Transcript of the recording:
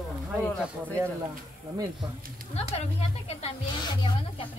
Ay, chaporrear la milpa. No, pero fíjate que también sería bueno que